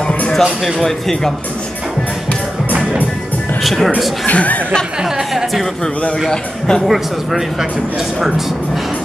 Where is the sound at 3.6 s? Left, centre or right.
Centre.